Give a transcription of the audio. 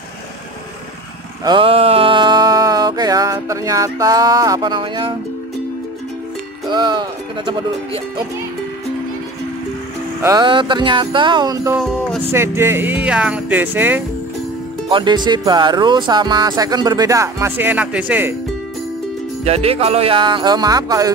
Oke ya, ternyata apa namanya? Kita coba dulu. Ya, ternyata untuk CDI yang DC kondisi baru sama second berbeda, masih enak DC. Jadi kalau yang maaf kalau